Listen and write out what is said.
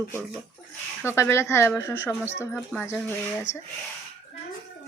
করব। সকালবেলা থালা বাসন সমস্ত সব মাজা হয়ে গেছে।